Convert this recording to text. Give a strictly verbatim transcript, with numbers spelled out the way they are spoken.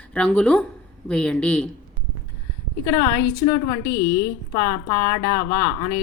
రంగులు వేయండి. ఇక్కడ ఇచ్చినటువంటి పా పాడవ అనే.